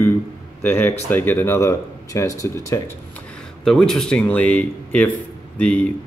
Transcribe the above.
The hex, they get another chance to detect. Though interestingly, if the